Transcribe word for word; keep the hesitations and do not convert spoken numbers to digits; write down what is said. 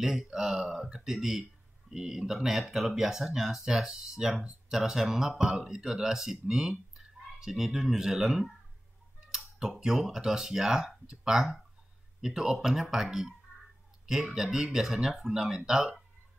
Uh, ketik di, di internet. Kalau biasanya saya, yang cara saya menghafal itu adalah Sydney, Sydney itu New Zealand, Tokyo atau Asia, Jepang itu opennya pagi. Oke, jadi biasanya fundamental.